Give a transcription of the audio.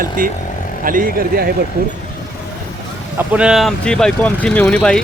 खाली ही गर्दी आहे भरपूर. आपण आमची बायको, आमची मेहुणी बाई.